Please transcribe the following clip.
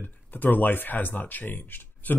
that their life has not changed. So